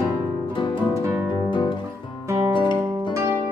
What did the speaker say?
(no speech)